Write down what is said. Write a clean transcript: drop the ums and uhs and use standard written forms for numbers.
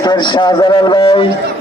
শাহজালাল ভাই।